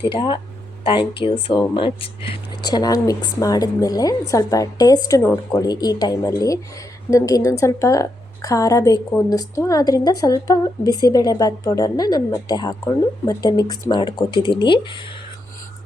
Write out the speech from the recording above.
Thank you so much. ಚೆನ್ನಾಗಿ mix ಮಾಡಿದ್ಮೇಲೆ ಸ್ವಲ್ಪ ಟೇಸ್ಟ್ ನೋಡ್ಕೊಳ್ಳಿ. ಈ ಟೈಮಲ್ಲಿ ನನಗೆ ಇನ್ನೊಂದು ಸ್ವಲ್ಪ ಖಾರ ಬೇಕು ಅನ್ನಿಸ್ತು, ಆದ್ದರಿಂದ ಸ್ವಲ್ಪ ಬಿಸಿಬೇಳೆಬಾತ್ ಪೌಡರ್ನ ನಾನು ಮತ್ತೆ ಹಾಕ್ಕೊಂಡು ಮತ್ತೆ ಮಿಕ್ಸ್ ಮಾಡ್ಕೋತಿದ್ದೀನಿ.